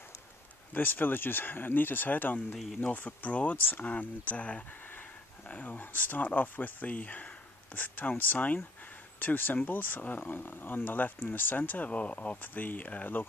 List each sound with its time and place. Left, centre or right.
0.7 s speech: left
2.5 s speech: centre
2.8 s speech: left